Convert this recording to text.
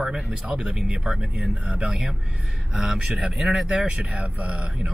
Apartment, at least I'll be living in the apartment in Bellingham. Should have internet there, should have, you know,